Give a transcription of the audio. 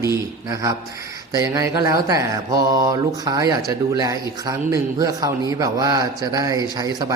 ดีนะครับ แต่ยังไงก็แล้วแต่พอลูกค้าอยากจะดูแลอีกครั้งหนึ่งเพื่อคราวนี้แบบว่าจะได้ใช้สบาย